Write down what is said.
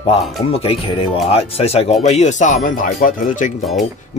哇！咁啊幾奇你喎嚇，細細個，喂，呢度30蚊排骨佢都蒸到。咁。